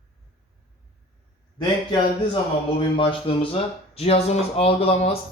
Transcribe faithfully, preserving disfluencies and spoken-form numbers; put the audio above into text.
Denk geldiği zaman bobin başlığımıza cihazımız algılamaz.